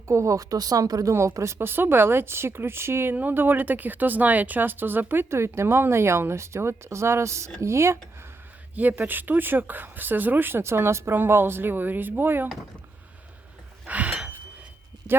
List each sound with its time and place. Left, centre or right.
0.1 s speech: right
1.3 s speech: right
1.5 s speech: right
3.2 s speech: right
8.7 s speech: right
13.8 s a sound: right